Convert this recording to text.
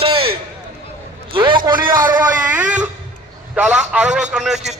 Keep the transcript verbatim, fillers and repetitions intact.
जो कोणी आडवा येईल त्याला आडवं करण्याची.